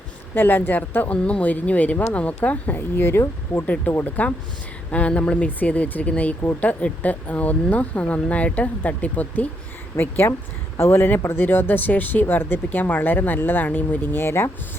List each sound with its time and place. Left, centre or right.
0.3 s speech: left
2.7 s speech: left
3.7 s speech: left
10.0 s speech: left